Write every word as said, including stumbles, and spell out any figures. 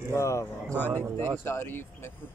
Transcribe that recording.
वाह वाह। खालिक तेरी तारीफ़ मैं खुद।